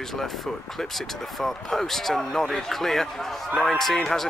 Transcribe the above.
His left foot clips it to the far post and nodded clear. 19 has a